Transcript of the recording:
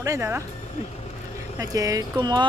Đây đó. Chị cô.